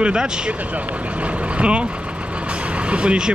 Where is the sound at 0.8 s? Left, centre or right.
Right.